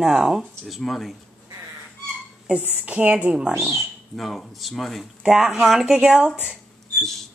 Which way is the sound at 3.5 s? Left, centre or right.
Right.